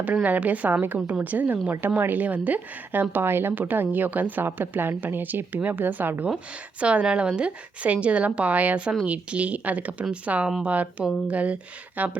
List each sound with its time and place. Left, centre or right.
0.0 s a woman's voice: right
6.7 s a woman's voice: centre